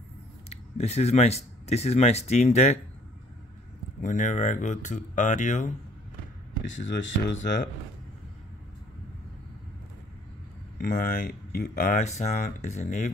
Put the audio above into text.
This is my Steam Deck. Whenever I go to audio, this is what shows up. My UI sound is enabled.